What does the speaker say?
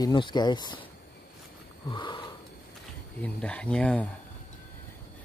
Pinus guys. Indahnya.